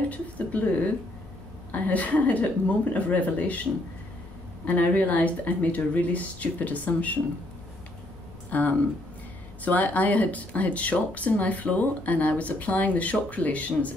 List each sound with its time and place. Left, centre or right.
0.1 s speech: left
4.6 s speech: left
8.5 s speech: left